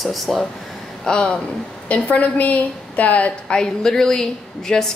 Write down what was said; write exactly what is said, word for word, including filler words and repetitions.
So slow. Um, in front of me that I literally just